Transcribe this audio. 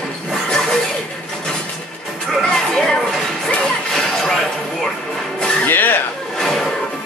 Tried to warn you. Yeah.